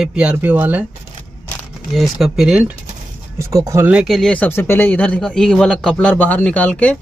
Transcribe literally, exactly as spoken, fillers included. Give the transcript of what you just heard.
P R P वाला है, ये इसका प्रिंट। इसको खोलने के लिए सबसे पहले इधर देखा, ये वाला कपलर बाहर निकाल के।